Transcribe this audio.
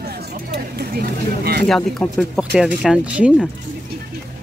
Regardez qu'on peut le porter avec un jean.